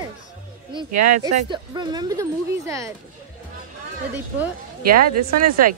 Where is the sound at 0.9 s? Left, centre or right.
Right.